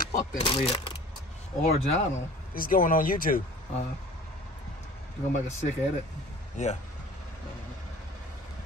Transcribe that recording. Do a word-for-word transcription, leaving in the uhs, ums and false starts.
Fuck that lit. Original. This is going on YouTube. Uh, you're gonna make a sick edit. Yeah. Uh,